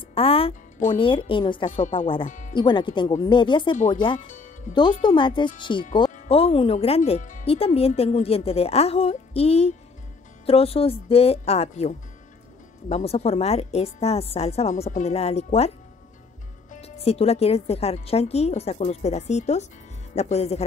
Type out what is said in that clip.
A poner en nuestra sopa aguada. Y bueno, aquí tengo media cebolla, dos tomates chicos o uno grande. Y también tengo un diente de ajo y trozos de apio. Vamos a formar esta salsa, vamos a ponerla a licuar. Si tú la quieres dejar chunky, o sea, con los pedacitos, la puedes dejar.